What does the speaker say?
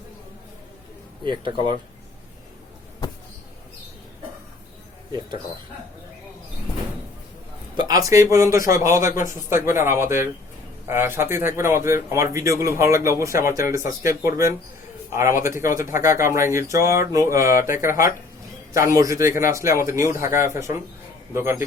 এই একটা কালার, এই একটা কালার। তো আজকে এই পর্যন্ত। সবাই ভালো থাকবেন, সুস্থ থাকবেন, আর আমাদের সাথেই থাকবেন। আমার ভিডিওগুলো ভালো লাগলে অবশ্যই আমার চ্যানেলটি সাবস্ক্রাইব করবেন। আর আমাদের ঠিকানা হচ্ছে ঢাকা কামরাঙ্গীর চর, টেকেরহাট চান মসজিদের এখানে আসলে আমাদের নিউ ঢাকা ফ্যাশন দোকানটি।